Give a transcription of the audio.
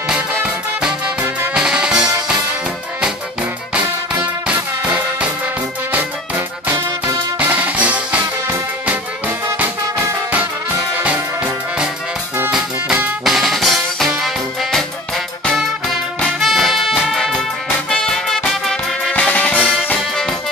(no speech)